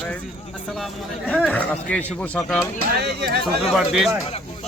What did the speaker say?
আজকে শুভ সকাল, শুক্রবার দিন।